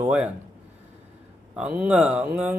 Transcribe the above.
ലോയാണ്. അങ്ങ് അങ്ങ്.